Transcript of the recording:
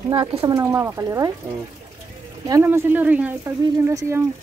Na kisa man ang mama ka Leroy? Yan naman si Leroy nga ipabilin ra siyang.